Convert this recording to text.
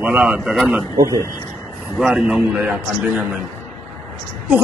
Wala daga na. Ok. Gari ngangula ya kande ngani. O.